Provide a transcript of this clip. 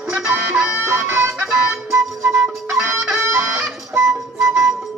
(no speech)